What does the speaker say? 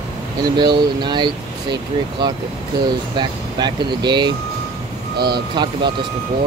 In the middle of the night, say 3 o'clock, because back in the day, talked about this before.